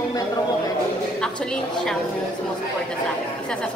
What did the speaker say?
Metro mo, Actually, siya ang sumusuporta sa akin. Isa sa